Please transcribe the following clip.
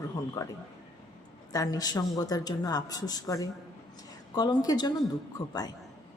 গ্রহণ করে, তার নিঃসঙ্গতার জন্য আফসোস করে, কলঙ্কের জন্য দুঃখ পায়।